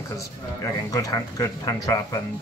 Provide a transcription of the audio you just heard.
Because again, good hand trap and